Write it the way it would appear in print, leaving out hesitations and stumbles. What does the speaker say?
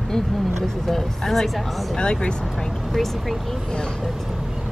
Mm-hmm. This Is Us. I like Grace and Frankie. Grace and Frankie? Yeah, that's.